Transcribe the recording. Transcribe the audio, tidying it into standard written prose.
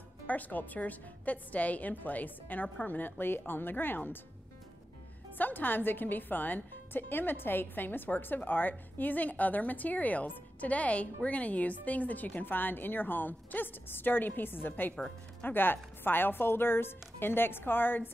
are sculptures that stay in place and are permanently on the ground. Sometimes it can be fun to imitate famous works of art using other materials. Today, we're going to use things that you can find in your home, just sturdy pieces of paper. I've got file folders, index cards,